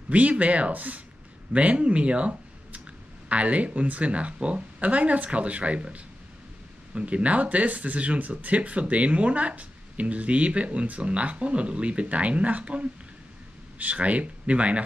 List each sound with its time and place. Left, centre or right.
0.1 s speech: right